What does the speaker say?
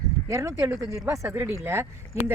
275 ரூபாய் சதுரடியில் இந்த.